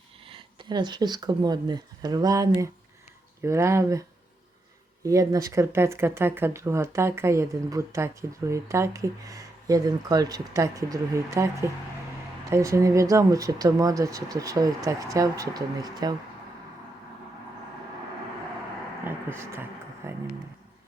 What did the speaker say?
Teraz wszystko modne, rwane, dziurawe. Jedna szkarpetka taka, druga taka, jeden but taki, drugi taki, jeden kolczyk taki, drugi taki. Także nie wiadomo, czy to moda, czy to człowiek tak chciał, czy to nie chciał. Jakoś tak, kochani moi.